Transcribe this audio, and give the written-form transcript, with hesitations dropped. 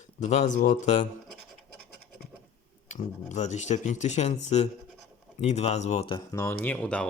2 złote, 25 tysięcy i 2 złote. No nie udało.